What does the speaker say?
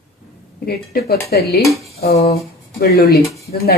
ഒരു 8-10 അല്ലി വെള്ളുള്ളി ഇത്.